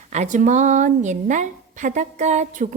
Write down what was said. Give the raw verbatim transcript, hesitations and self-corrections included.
아주 먼 옛날 바닷가 조금.